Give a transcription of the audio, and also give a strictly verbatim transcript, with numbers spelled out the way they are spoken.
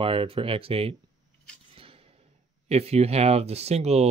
Wired for X eight. If you have the single